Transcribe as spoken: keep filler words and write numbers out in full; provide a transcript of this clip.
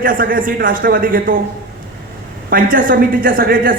सगळ्या सीट राष्ट्रवादी घेतो, पंचायत समितीच्या सगळ्याच्या.